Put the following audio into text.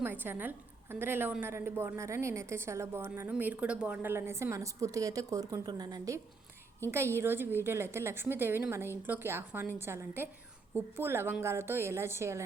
My channel. అందరూ ఎలా ఉన్నారండి? బాగున్నారా? నేనైతే చాలా బాగున్నాను. మీరు కూడా బాగుండాలనేసి మనస్ఫూర్తిగా అయితే కోరుకుంటున్నానండి. ఇంకా ఈరోజు వీడియోలో అయితే లక్ష్మీదేవిని మన ఇంట్లోకి ఆహ్వానించాలంటే ఉప్పు లవంగాలతో ఎలా చేయాలి.